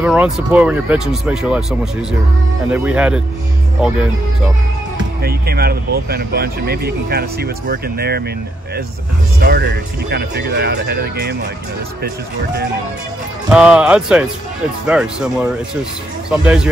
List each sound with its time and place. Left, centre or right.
0.0 s speech: centre
5.2 s speech: right
9.4 s speech: right
13.5 s speech: centre